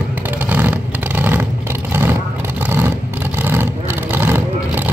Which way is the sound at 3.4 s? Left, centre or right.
Right.